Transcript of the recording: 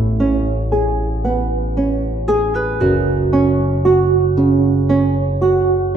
(no speech)